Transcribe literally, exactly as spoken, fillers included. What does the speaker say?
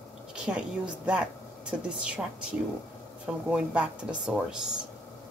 You can't use that to distract you from going back to the source.